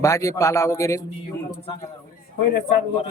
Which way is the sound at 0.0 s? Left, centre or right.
Centre.